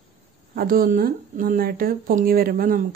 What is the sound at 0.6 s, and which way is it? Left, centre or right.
Speech, right.